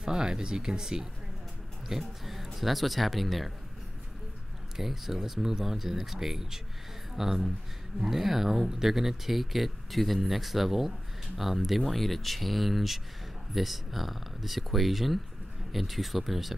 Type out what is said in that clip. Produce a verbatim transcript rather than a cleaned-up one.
Five, as you can see. Okay, so that's what's happening there. Okay, so let's move on to the next page. Um, now they're gonna take it to the next level. Um, they want you to change this, uh, this equation into slope-intercept.